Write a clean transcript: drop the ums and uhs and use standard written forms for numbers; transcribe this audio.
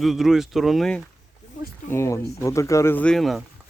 З другої сторони, о, отака резина.